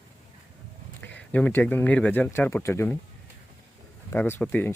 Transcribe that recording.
জমিটি একদম নির্ভেজাল, 4 পর্চার জমি, কাগজপত্র।